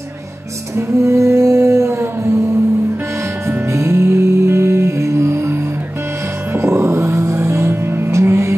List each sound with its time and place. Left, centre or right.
0.7 s a sound: right
3.4 s music: right
7.9 s music: right